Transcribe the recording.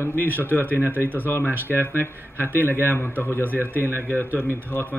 Mi is a története itt az Almáskertnek? Hát tényleg elmondta, hogy azért tényleg több mint 60